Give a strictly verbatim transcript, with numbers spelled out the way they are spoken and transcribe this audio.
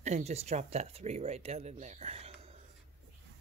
And just drop that three right down in there.